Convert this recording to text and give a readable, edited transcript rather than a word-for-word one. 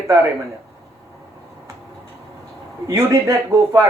Military man niya. You did not go far.